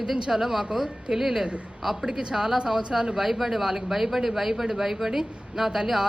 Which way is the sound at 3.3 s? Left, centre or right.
Centre.